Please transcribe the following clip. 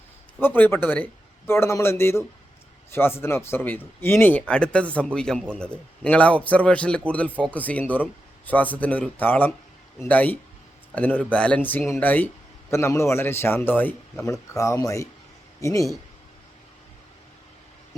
അപ്പോൾ പ്രിയപ്പെട്ടവരെ, ഇപ്പോൾ ഇവിടെ നമ്മൾ എന്ത് ചെയ്തു? ശ്വാസത്തിനെ ഒബ്സർവ് ചെയ്തു. ഇനി അടുത്തത് സംഭവിക്കാൻ പോകുന്നത്, നിങ്ങൾ ആ ഒബ്സർവേഷനിൽ കൂടുതൽ ഫോക്കസ് ചെയ്യുന്തോറും ശ്വാസത്തിനൊരു താളം ഉണ്ടായി, അതിനൊരു ബാലൻസിങ് ഉണ്ടായി. ഇപ്പം നമ്മൾ വളരെ ശാന്തമായി, നമ്മൾ കാമായി. ഇനി.